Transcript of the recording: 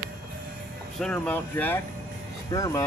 Center mount jack, spare mount.